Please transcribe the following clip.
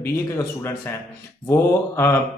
BA के जो students हैं वो।